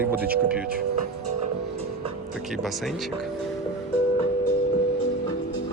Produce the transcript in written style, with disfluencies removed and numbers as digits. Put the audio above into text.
І водичку п'ють. Такий басейнчик.